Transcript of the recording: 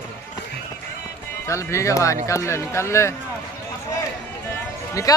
चल ठीक है भाई, निकल ले निकल ले निकल।